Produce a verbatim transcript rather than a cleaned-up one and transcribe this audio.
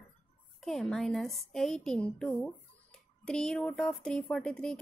Okay, minus eight into three root of three forty three.